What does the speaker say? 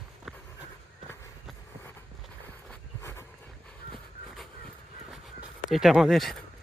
এটা আমাদের।